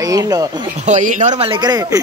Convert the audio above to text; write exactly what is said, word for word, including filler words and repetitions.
Oílo, oí, Norma le cree.